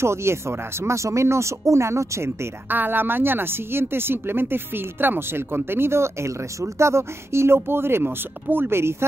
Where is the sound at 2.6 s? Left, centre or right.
Right.